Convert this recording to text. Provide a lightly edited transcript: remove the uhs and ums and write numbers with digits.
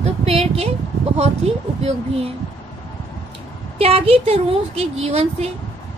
तो पेड़ के बहुत ही उपयोग भी हैं। त्यागी तरुओं के जीवन से।